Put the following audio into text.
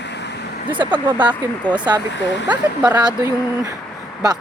Doon sa pagbabacuum ko, sabi ko, bakit barado yung